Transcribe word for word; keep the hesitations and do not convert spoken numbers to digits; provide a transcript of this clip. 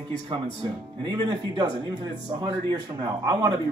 He's coming soon. And even if he doesn't, even if it's a hundred years from now, I want to be